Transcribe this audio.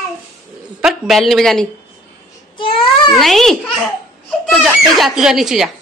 पक बैल नहीं बजानी। नहीं तो जा, तू जा नीचे जा।